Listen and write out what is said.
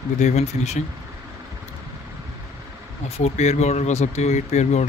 With A1 finishing. आप 4 pair भी order कर सकते हो, 8 पेयर भी ऑर्डर।